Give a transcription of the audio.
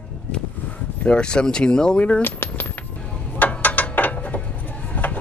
They are 17 millimeter.